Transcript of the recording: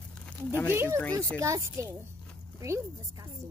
The green is disgusting. Green's disgusting.